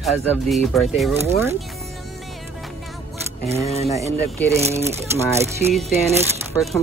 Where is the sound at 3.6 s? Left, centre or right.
Centre.